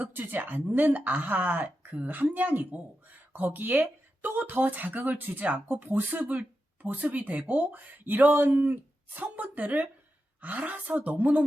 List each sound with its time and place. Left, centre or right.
0.0 s speech: right